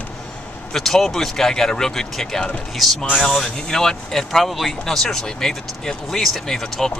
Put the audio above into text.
The toll booth guy got a real good kick out of it. He smiled, and you know what? It probably, no, seriously, at least it made the toll booth